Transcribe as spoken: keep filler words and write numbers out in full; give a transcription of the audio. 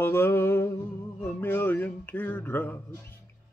Although a million teardrops.